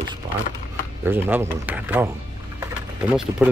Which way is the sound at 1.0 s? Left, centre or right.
Centre.